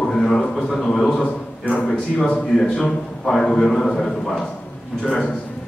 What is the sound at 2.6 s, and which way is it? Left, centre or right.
A man's voice, centre.